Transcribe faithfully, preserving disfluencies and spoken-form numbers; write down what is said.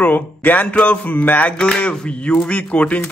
GAN twelve maglev U V coating.